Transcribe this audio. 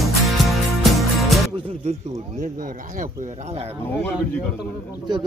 దొరికి నేను రాలేకపోయా, రాలే. ఒంగోలు బ్రిడ్జి కాడ ఉందండి.